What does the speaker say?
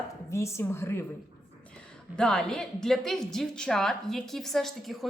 8 гривень. Далі, для тих дівчат, які все ж таки хочуть.